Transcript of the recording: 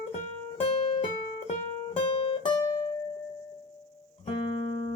(no speech)